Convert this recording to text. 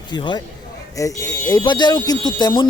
বিক্রি হয়। এই বাজারেও কিন্তু তেমন।